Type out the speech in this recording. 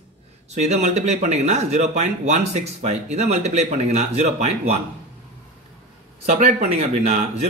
So இதை multiply பண்ணீங்கன்னா 0.165, இதை மல்டிப்ளை பண்ணீங்கன்னா 0.1, சப்ராக்ட் பண்ணீங்க அப்படின்னா.